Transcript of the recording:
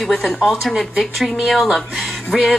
With an alternate victory meal of ribs.